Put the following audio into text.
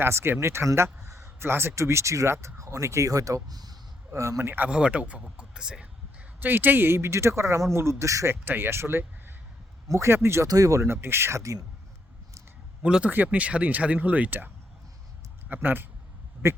আজকে এমনি ঠান্ডা প্লাস একটু বৃষ্টির রাত, অনেকেই হয়তো মানে আবহাওয়াটা উপভোগ করতেছে। তো এইটাই, এই ভিডিওটা করার আমার মূল উদ্দেশ্য একটাই। আসলে মুখে আপনি যতই বলেন আপনি স্বাধীন, মূলত কি আপনি স্বাধীন? স্বাধীন হলো এইটা, আপনার।